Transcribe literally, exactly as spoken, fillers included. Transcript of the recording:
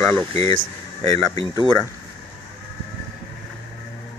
Lo que es eh, la pintura.